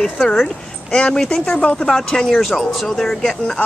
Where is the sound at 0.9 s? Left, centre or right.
Centre.